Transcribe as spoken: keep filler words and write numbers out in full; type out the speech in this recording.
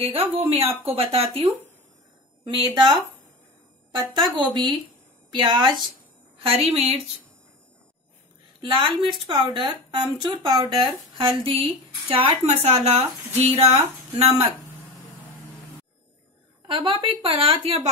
लगेगा वो मैं आपको बताती हूँ। मैदा, पत्ता गोभी, प्याज, हरी मिर्च, लाल मिर्च पाउडर, अमचूर पाउडर, हल्दी, चाट मसाला, जीरा, नमक। अब आप एक परात या।